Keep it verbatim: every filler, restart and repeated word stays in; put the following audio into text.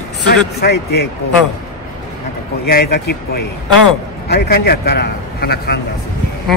する。咲いてこう、うん、なんかこう八重咲きっぽい、うん、ああいう感じやったら花かんざしで。